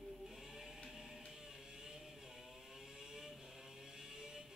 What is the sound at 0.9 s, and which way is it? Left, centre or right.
Music, centre.